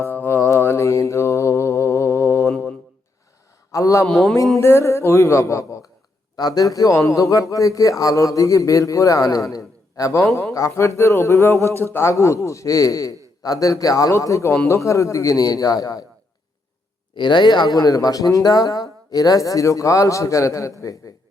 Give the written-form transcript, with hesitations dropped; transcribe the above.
খালিদুন। আল্লাহ মুমিনদের অভিভাবক, তাদেরকে অন্ধকার থেকে আলোর দিকে বের করে আনেন, এবং কাফেরদের অভিভাবক হচ্ছে তাগুত, সে তাদেরকে আলো থেকে অন্ধকারের দিকে নিয়ে যায়। এরাই আগুনের বাসিন্দা, এরা চিরকাল সেখানে থাকবে।